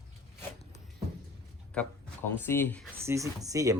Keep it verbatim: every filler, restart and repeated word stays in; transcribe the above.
กับของ C C C M.